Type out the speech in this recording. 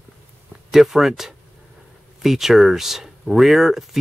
Different features. Rear